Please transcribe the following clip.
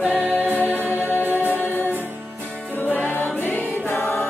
Ven. Du er mit.